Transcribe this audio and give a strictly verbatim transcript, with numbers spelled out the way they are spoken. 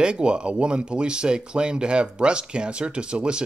A woman police say claimed to have breast cancer to solicit.